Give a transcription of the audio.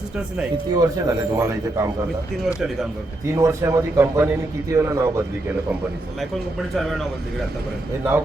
Consistency नाही. किती वर्ष झाले तुम्हाला इथे काम करता? मी 3 वर्ष आली काम करतो. 3 वर्षामध्ये कंपनीने किती वेळा नाव बदली केलं कंपनीचं? मॅकॉन कंपनी चार वेळा नाव बदली गेली आतापर्यंत. हे नाव.